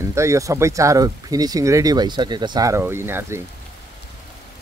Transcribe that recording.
त यो सबै चारो फिनिसिङ रेडी भइसकेको चारो हो यिनीहरू चाहिँ।